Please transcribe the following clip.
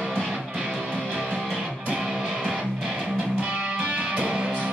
(no speech)